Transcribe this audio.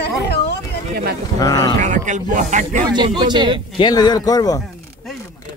Ah. Escuche, escuche. ¿Quién le dio el corvo?